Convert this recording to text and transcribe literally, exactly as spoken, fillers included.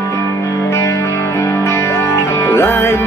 Like